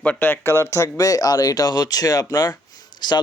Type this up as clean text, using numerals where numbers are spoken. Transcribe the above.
পাটটা এক কালার থাকবে। আর এটা হচ্ছে আপনার।